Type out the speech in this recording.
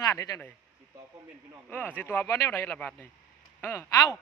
านเฮ็ดจั่งใด สิตอบคอมเมนต์พี่น้อง เออ สิตอบว่าแนวใดล่ะบาดนี้ เออ เอา